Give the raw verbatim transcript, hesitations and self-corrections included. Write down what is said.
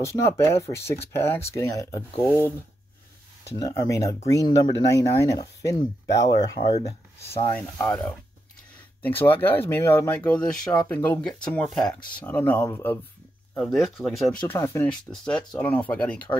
It's not bad for six packs, getting a, a gold, to, I mean a green number to ninety-nine and a Finn Balor hard sign auto. Thanks a lot, guys. Maybe I might go to this shop and go get some more packs. I don't know of, of, of this, 'cause like I said, I'm still trying to finish the set, so I don't know if I got any cards.